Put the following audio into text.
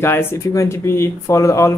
Guys, if you're going to be follow all